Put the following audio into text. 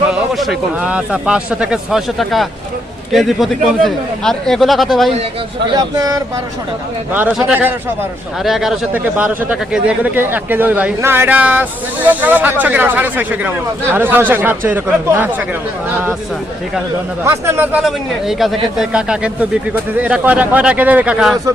অবশ্যই কমছে। আচ্ছা, 500 থেকে 600 টাকা কেজি প্রতি কমছে। আর এগুলা কত ভাই? এটা আপনার 1200 টাকা। 1200 টাকা। 1100, 1200। আর 1100 থেকে 1200 টাকা কেজি। এগুলো কি 1 কেজি হবে ভাই? না, এটা 700 গ্রাম, 650 গ্রাম। 650, 700 এরকম হবে না? 700 গ্রাম। আচ্ছা, ঠিক আছে, ধন্যবাদ। মাছ নেন, মাছ ভালো। এই কাছে কিন্তু কাকা কিন্তু বিক্রি করতেছে। এটা কয়টা কেজি হবে কাকা?